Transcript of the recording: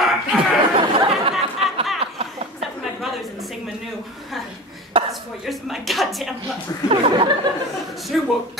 Except for my brothers in Sigma Nu. That's 4 years of my goddamn life. Sigma.